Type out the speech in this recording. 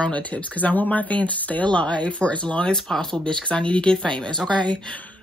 Tips, because I want my fans to stay alive for as long as possible, bitch, because I need to get famous, okay?